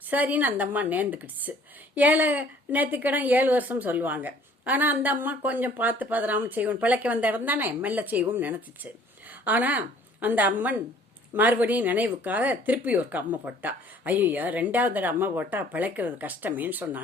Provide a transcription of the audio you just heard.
சரின்னு அந்த அம்மா நேர்ந்துக்கிடுச்சு. 7 நேர்த்திக்கடன் 7 வருஷம் சொல்லுவாங்க. ஆனால் அந்த அம்மா கொஞ்சம் பார்த்து பதறாமல் செய்வோம், பிழைக்க வந்த இடம் தானே, மெல்ல செய்வோம்னு நினச்சிச்சு. ஆனால் அந்த அம்மன் மறுபடியும் நினைவுக்காக திருப்பி ஒரு அம்மா போட்டா. ஐயோ, ரெண்டாவது தடவை அம்மா போட்டால் பிழைக்கிறது கஷ்டமேன்னு சொன்னாங்க.